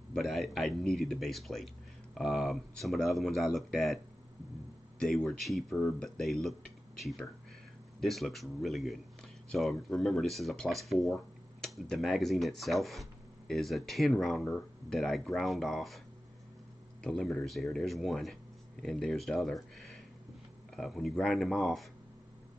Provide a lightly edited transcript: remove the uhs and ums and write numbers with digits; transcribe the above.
But I needed the base plate. Some of the other ones I looked at, they were cheaper, but they looked cheaper. This looks really good. So remember, this is a +4. The magazine itself is a 10 rounder that I ground off the limiters there. There's one, and there's the other. When you grind them off,